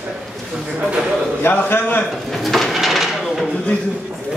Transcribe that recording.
יאללה חבר'ה.